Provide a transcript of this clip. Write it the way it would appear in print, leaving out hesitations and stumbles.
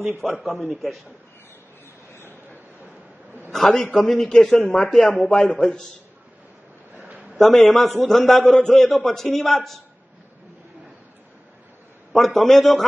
For communication. ખાલી communication માટે આ મોબાઈલ હોય છે. તમે એમાં શું ધંધા કરો છો એ તો પછીની વાત છે, પણ તમે જો.